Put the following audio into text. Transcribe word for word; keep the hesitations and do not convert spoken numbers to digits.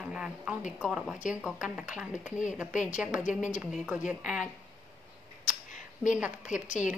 ឡើង អង់ទីកររបស់យើងក៏កាន់តែខ្លាំងដូចគ្នា។ ដល់ពេលអញ្ចឹង បើយើងមានជំងឺ ក៏យើងអាចមានលទ្ធភាពជា។